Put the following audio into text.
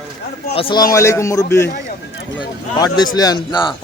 আসসালামু আলাইকুম মুরব্বী, পাট বেচলেন? না।